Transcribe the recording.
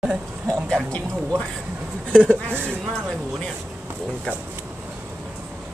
ห้ามกัด กินหูอ่ะ น่ากินมากเลยหูเนี่ย มันกัด